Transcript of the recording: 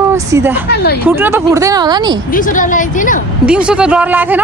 सिधा फुट्न त फुट्दैन होला नि। दिउँसो डर लागेको थिएन? दिउँसो त डर लागेको थिएन।